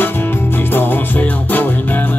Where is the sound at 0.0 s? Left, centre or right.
Left.